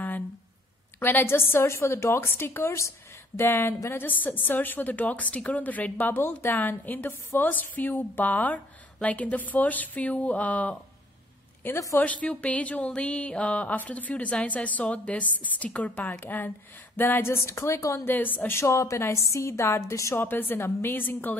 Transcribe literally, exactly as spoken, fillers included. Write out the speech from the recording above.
And when I just search for the dog stickers, then when I just search for the dog sticker on the Redbubble, then in the first few bar, like in the first few uh, in the first few page only, uh, after the few designs, I saw this sticker pack. And then I just click on this uh, shop and I see that this shop is an amazing collection.